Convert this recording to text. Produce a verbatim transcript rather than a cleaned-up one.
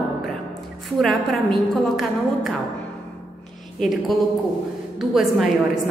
Obra, furar para mim colocar no local. Ele colocou duas maiores.